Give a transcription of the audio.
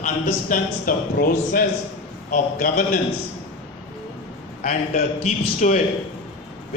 Understands the process of governance and keeps to it.